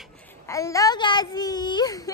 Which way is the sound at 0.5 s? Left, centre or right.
Centre.